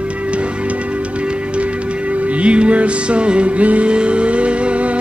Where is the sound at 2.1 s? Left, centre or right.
Right.